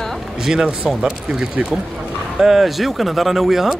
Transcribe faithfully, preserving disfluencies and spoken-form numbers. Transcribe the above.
جينا لل centre كيف قلت لكم. آه جاي وكنهضر أنا وياها.